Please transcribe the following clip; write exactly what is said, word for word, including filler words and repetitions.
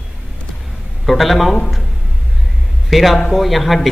Total amount, फिर आपको यहाँ।